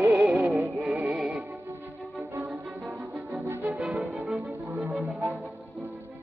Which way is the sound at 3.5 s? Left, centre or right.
Right.